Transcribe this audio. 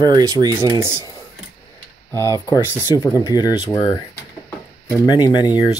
Various reasons. Of course, the supercomputers were for many, many years.